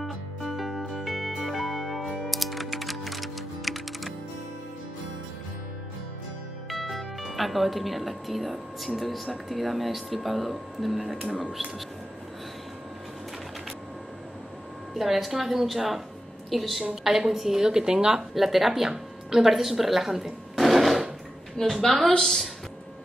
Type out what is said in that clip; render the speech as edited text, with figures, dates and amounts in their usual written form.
Acabo de terminar la actividad. Siento que esta actividad me ha destripado de una manera que no me gusta. La verdad es que me hace mucha ilusión que haya coincidido que tenga la terapia. Me parece súper relajante. Nos vamos.